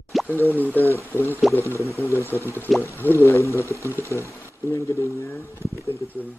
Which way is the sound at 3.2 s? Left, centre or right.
Left.